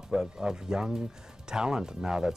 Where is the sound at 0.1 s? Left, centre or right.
Centre.